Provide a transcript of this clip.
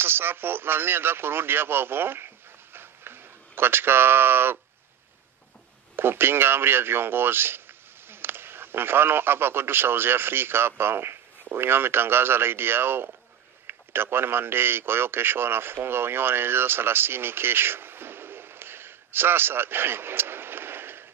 Sasa hapo na mimi nataka kurudi hapo hapo katika kupinga amri ya viongozi. Mfano hapa kwetu South Africa hapa wenyewe wametangaza laidi yao itakuwa ni Monday, kwa hiyo kesho wanafunga wenyewe, wanaeleza 30 kesho. Sasa.